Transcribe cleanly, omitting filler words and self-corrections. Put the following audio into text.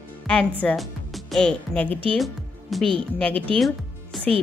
Answer: A negative, B negative, C.